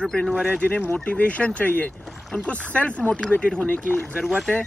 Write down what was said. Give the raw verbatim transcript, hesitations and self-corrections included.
Entrepreneur है, जिन्हें motivation चाहिए, उनको सेल्फ मोटिवेटेड होने की जरूरत है।